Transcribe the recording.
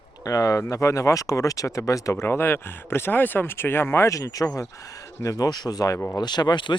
Напевне, важко вирощувати без добрив, але присягаюся вам, що я майже нічого не вношу зайвого. Лише бачите,